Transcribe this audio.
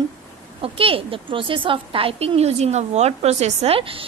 Okay, the process of typing using a word processor.